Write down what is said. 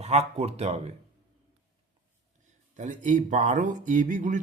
ভাগ করতে হবে। তাহলে এই 12 এবি গুণিত।